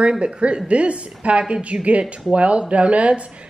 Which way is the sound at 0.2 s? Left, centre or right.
Right.